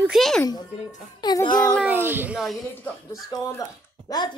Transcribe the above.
You can. No, you need to go. Just go on the Matthew.